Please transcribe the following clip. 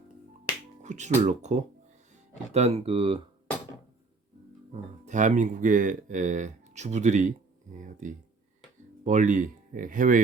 후추를 넣고 일단 대한민국의 주부들이 어디 멀리 해외.